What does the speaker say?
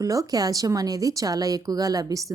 Calcium అనేది చాలా ఎక్కువగా లభిస్తుంది.